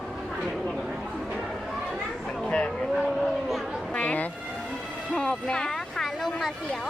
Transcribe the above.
มันแคบไง เป็นไง หอบไหม ขาลงมาเสียว